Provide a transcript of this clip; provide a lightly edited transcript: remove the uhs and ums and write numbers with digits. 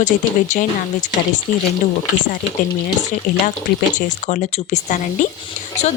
రోజైతే veg and non veg కర్రీస్ని రెండు ఒకేసారి 10 మినిట్స్లో ఎలా ప్రిపేర్ చేసుకోవాలో చూపిస్తానండి. సో.